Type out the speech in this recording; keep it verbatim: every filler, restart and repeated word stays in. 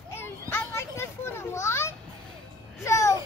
And I like this one a lot. So.